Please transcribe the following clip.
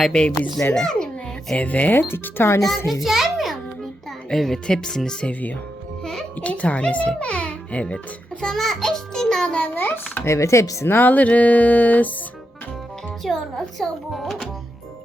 Babies'lere. Tane mi? Evet, iki tane Bir tane seviyor. sevmiyor mu bir tane? Evet, hepsini seviyor. He? İki tanesi. Mi? Evet. O zaman hepsini alırız. Evet, hepsini alırız. Sonra çabuk.